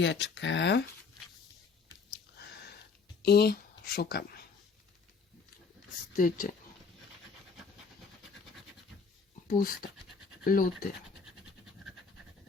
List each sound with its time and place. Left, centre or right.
0.0 s speech: left
3.2 s speech: left
6.1 s speech: left
9.5 s speech: left